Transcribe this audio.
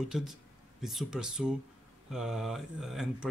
With SuperSU and